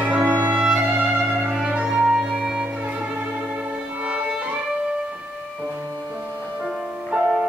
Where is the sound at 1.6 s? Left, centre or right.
Centre.